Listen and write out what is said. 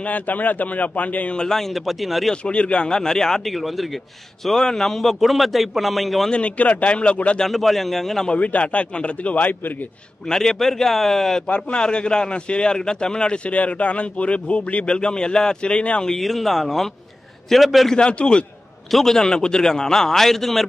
தமிழா தமிழா பாண்டியன் இவங்கெல்லாம் இதை பற்றி நிறைய சொல்லியிருக்காங்க, நிறைய ஆர்டிகல் வந்திருக்கு. ஸோ நம்ம குடும்பத்தை இப்போ நம்ம இங்கே வந்து நிற்கிற டைமில் கூட தண்டுபாளையம் அங்கங்கே நம்ம வீட்டை அட்டாக் பண்ணுறதுக்கு வாய்ப்பு இருக்குது. நிறைய பேருக்கு பரப்பனா இருக்கிற சிறையாக இருக்கட்டும், தமிழ்நாடு சிறையாக இருக்கட்டும், அனந்த்பூர், ஹூப்ளி, பெல்காம் எல்லா சிறையிலையும் அவங்க இருந்தாலும் சில பேருக்கு தான் தூக்கு தண்டனை கொடுத்துருக்காங்க. ஆனால் 1000க்கும் மேற்பட்ட.